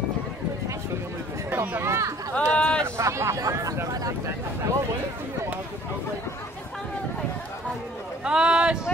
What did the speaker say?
Hush. Hush.